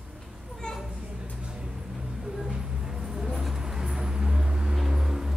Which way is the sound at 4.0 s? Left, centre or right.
Right.